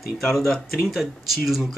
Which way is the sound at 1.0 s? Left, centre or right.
Centre.